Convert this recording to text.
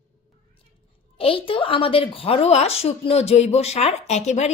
এই তো আমাদের ঘরোয়া শুকনো জৈব সার একেবারে।